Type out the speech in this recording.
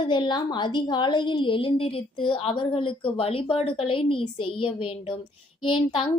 அதிகாலையில் எழுந்திருத்து அவர்களுக்கு வழிபாடுகளை நீ செய்ய வேண்டும். என்.